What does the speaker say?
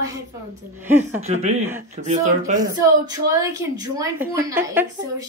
My headphones in this. Could be. Could be a third player. So Charlie can join Fortnite. So.